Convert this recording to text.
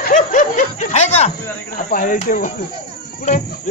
आहे का? कुठे?